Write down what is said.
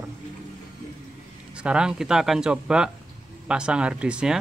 Sekarang kita akan coba pasang harddisknya.